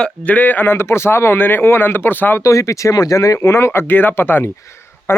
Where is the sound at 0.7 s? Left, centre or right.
Left.